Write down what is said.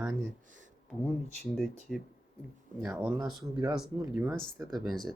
Yani bunun içindeki ya ondan sonra biraz bunu Limans'e de benzettim.